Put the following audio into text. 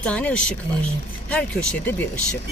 Tane ışık var. Her köşede bir ışık.